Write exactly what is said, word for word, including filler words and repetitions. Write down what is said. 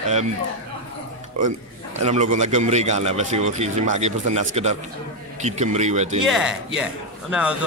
Um, yn amlwg oedd 'na Gymry gana, felly o'ch chi gallu magu perthynas gyda'r cyd Cymry wedyn. Ie, ie. Na, oedd.